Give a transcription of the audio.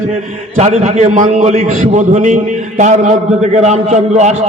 চারিদিকে মাঙ্গলিক শুভধ্বনি, তার মধ্যে থেকে রামচন্দ্র আসছে।